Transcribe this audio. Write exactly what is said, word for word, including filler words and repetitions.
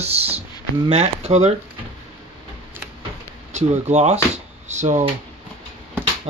Matte color to a gloss. So.